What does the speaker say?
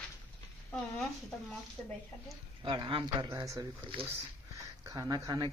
हाँ, तो मस्त बैठा है। आराम कर रहा है सभी खरगोश खाना खाने।